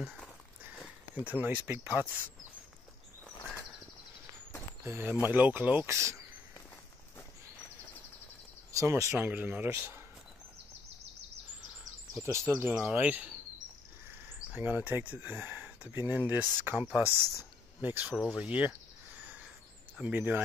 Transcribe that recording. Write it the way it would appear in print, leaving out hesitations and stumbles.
Into nice big pots. My local oaks. Some are stronger than others, but they're still doing all right. I'm going to take they've been in this compost mix for over a year. I haven't been doing